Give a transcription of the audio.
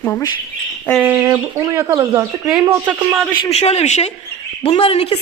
Çıkmamış. Onu yakalarız artık. Rainbow takımlarda şimdi şöyle bir şey. Bunların ikisi